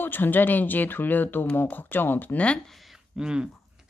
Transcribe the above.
전자레인지에 돌려도 뭐 걱정 없는.